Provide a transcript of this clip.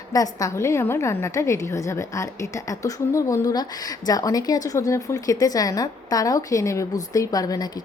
ব্যাস, তাহলেই আমার রান্নাটা রেডি হয়ে যাবে। আর এটা এত সুন্দর বন্ধুরা, যা অনেকে আছে সজনে ফুল খেতে চায় না, তারাও খেয়ে নেবে, বুঝতেই পারবে না কিছু।